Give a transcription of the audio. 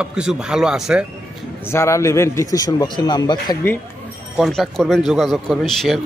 সব কিছু ভালো আছে। যারা নেবেন ডিসক্রিপশন বক্সের নাম্বার থাকবে, কন্ট্যাক্ট করবেন, যোগাযোগ করবেন, শেয়ার।